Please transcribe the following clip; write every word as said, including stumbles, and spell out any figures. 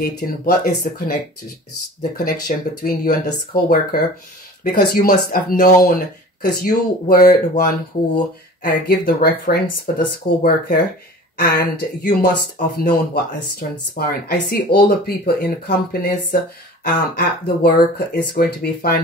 What is the connect the connection between you and this coworker? Because you must have known, because you were the one who uh, give the reference for this coworker, and you must have known what is transpiring. I see all the people in companies um, at the work is going to be fine.